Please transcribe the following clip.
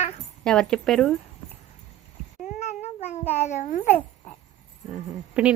ఎవరు చెప్పారు? నన్ను బంగారం పిలుస్తారు. ఇప్పుడు నేను.